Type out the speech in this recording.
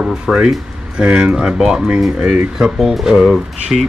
Harbor Freight and I bought me a couple of cheap